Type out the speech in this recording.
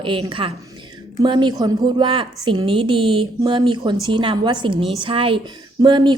เองค่ะ เมื่อมีคนพูดว่าสิ่งนี้ดี เมื่อมีคนชี้นำว่าสิ่งนี้ใช่ เมื่อมี